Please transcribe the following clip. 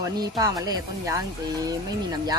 วันนี้ป้ามาเล่ต้นยางที่ไม่มีน้ำยาง